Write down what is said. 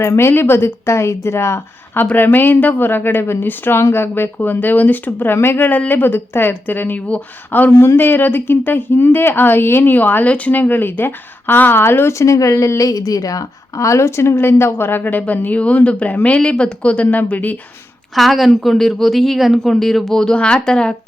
ಭ್ರಮೆಯಲ್ಲಿ ಬದುಕ್ತಾ ಇದ್ದೀರಾ. ಆ ಭ್ರಮೆಯಿಂದ ಹೊರಗಡೆ ಬನ್ನಿ. ಸ್ಟ್ರಾಂಗ್ ಆಗಬೇಕು ಅಂದರೆ ಒಂದಿಷ್ಟು ಭ್ರಮೆಗಳಲ್ಲೇ ಬದುಕ್ತಾ ಇರ್ತೀರ ನೀವು. ಅವ್ರ ಮುಂದೆ ಇರೋದಕ್ಕಿಂತ ಹಿಂದೆ ಏನು ಆಲೋಚನೆಗಳಿದೆ, ಆ ಆಲೋಚನೆಗಳಲ್ಲೇ ಇದ್ದೀರಾ. ಆಲೋಚನೆಗಳಿಂದ ಹೊರಗಡೆ ಬನ್ನಿ. ಒಂದು ಭ್ರಮೆಯಲ್ಲಿ ಬದುಕೋದನ್ನು ಬಿಡಿ. ಹಾಗೆ ಅಂದ್ಕೊಂಡಿರ್ಬೋದು, ಹೀಗೆ ಅಂದ್ಕೊಂಡಿರ್ಬೋದು, ಆ ಥರ.